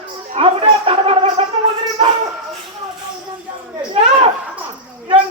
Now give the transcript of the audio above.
அப்படியே தட தட தட தடன்னு உதிரிட்டாங்க. ஏன்? எங்க